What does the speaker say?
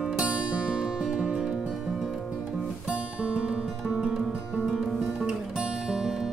(no speech)